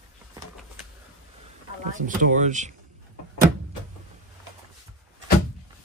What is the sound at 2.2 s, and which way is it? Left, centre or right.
Speech, centre.